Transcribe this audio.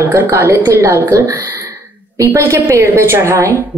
काले तिल डालकर पीपल के पेड़ पे चढ़ाएं।